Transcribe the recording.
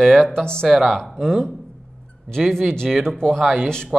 Θ será 1 dividido por raiz